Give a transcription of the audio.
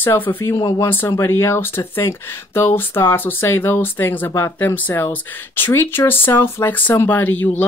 If you wouldn't want somebody else to think those thoughts or say those things about themselves. Treat yourself like somebody you love.